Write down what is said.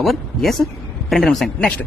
Yes, Trendelenburg sign. Next.